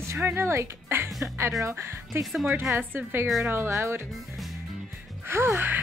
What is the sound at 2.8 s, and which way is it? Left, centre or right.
Speech, right.